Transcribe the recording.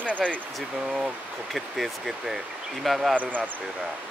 なんか自分をこう決定づけて今があるなっていうのは。